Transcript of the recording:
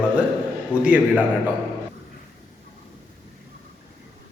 പുതിയ വീടാണ് കേട്ടോ.